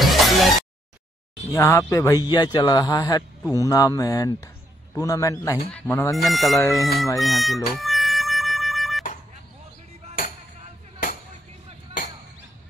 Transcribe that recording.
यहाँ पे भैया चल रहा है टूर्नामेंट, टूर्नामेंट नहीं मनोरंजन कर रहे हैं हमारे यहाँ के लोग।